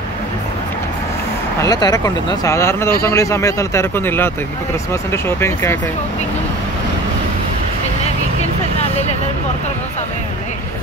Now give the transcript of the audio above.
നല്ല തിരക്കുണ്ട് ഇന്ന്. സാധാരണ ദിവസങ്ങളിൽ ഈ സമയത്ത് നല്ല തിരക്കൊന്നും ഇല്ലാത്ത, ഇന്നിപ്പോൾ ക്രിസ്മസിന്റെ ഷോപ്പിംഗ് ഒക്കെ ആയിട്ട്. ഷോപ്പിങ്ങും പിന്നെ വീക്കെൻഡ്സ് എല്ലാം അല്ലെങ്കിൽ എല്ലാവരും പുറത്തിറങ്ങുന്ന സമയമല്ലേ.